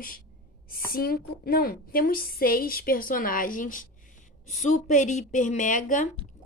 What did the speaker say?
Cinco, não, temos seis personagens super, hiper, mega.